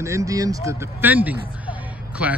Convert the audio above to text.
Indians, the defending Class